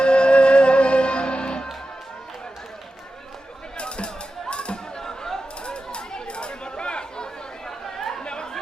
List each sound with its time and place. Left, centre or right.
0.0 s music: left
3.8 s music: left
4.9 s chatter: centre
5.6 s chatter: left
7.7 s chatter: centre
8.2 s chatter: left